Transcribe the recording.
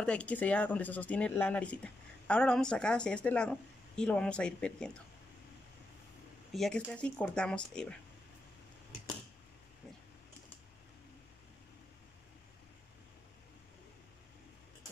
De aquí que sería donde se sostiene la naricita. Ahora lo vamos a sacar hacia este lado y lo vamos a ir perdiendo. Y ya que esté así, cortamos hebra. Mira.